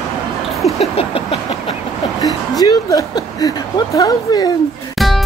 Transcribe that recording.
Judah, what happened?